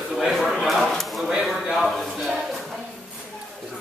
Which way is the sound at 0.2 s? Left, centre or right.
Centre.